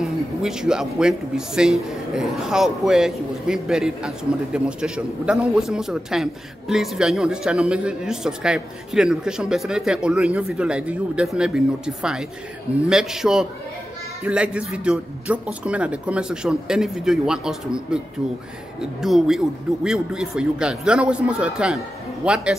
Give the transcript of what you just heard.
Which you are going to be seeing where he was being buried and some of the demonstration. Without not wasting most of the time, please, if you are new on this channel, make sure you subscribe, hit the notification bell so anytime I upload a new video like this, you will definitely be notified. Make sure you like this video, drop us comment at the comment section. Any video you want us to do, we will do it for you guys. Without not wasting most of the time, what else?